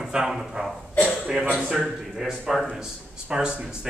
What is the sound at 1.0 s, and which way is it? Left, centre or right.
Speech, centre.